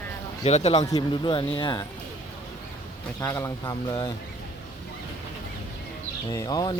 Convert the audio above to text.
เดี๋ยวเราจะลองชิมดูด้วยเนี่ย แม่ค้ากำลังทำเลย นี่อ๋อ